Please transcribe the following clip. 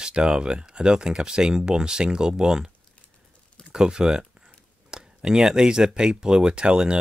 story. I don't think I've seen one single one cover it. And yet these are people who were telling